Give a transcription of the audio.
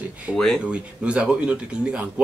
Oui. Oui. Nous avons une autre clinique en